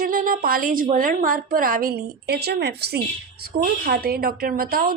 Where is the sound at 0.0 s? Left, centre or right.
Right.